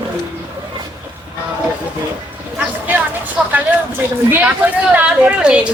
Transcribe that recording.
আজকে অনেক সকালেও বের হয়েছি, তারপরেও।